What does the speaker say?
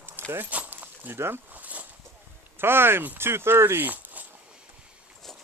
Okay, you done? Time, 2:30.